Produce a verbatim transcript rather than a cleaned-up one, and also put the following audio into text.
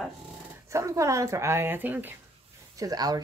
Something's going on with her eye. I think she has allergies.